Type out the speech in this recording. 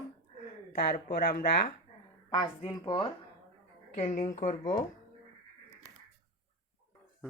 তারপর আমরা 5 দিন পর ক্যান্ডিং করব।